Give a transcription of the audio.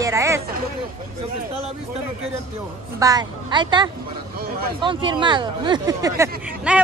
Era eso. Lo que está a la vista no quiere anteojos. Bye. Ahí está. Confirmado. No.